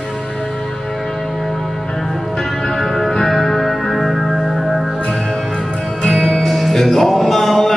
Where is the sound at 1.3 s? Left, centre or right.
Centre.